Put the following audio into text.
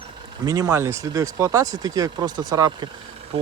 Мінімальні сліди експлуатації, такі як просто царапки.